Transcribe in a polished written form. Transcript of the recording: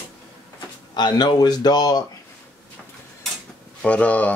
I know it's dark, but